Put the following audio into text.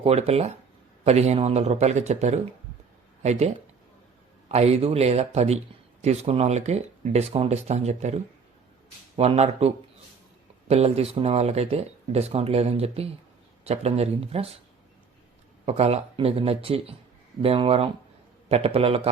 కోడిపిల్ల 1500 రూపాయలకి చెప్పారు. అయితే 5 లేదా 10 తీసుకున్న వాళ్ళకి డిస్కౌంట్ ఇస్తా అని చెప్పారు. 1 or 2 పిల్లలు తీసుకునే వాళ్ళకైతే డిస్కౌంట్ లేదని చెప్పి చెప్పడం జరిగింది ఫ్రెండ్స్. ఒకవేళ మీకు నచ్చి భీమవరం పెట్ట పిల్లలు.